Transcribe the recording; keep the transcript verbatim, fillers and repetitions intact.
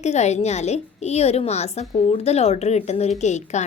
കഴിഞ്ഞാൽ ഈ ഒരു മാസം കൂടുതൽ ഓർഡർ കിട്ടുന്ന ഒരു കേക്കാണ്.